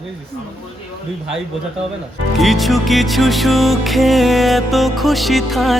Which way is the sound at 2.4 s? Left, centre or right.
Centre.